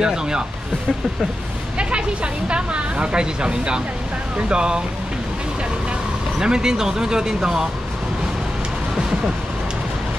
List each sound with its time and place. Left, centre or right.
0.0 s speech: centre
1.8 s a sound: right
2.5 s speech: right
6.4 s speech: centre